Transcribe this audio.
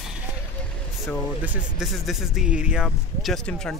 So this is the area just in front.